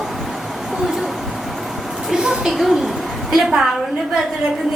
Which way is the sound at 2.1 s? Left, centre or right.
Centre.